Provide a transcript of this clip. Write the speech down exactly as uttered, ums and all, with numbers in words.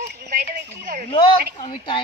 By the way কি করো? লোক আমি টাইম।